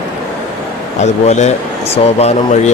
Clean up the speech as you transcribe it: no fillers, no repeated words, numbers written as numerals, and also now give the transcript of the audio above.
അതുപോലെ സോപാനം വഴി.